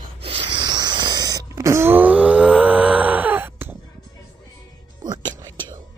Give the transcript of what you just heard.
What can I do?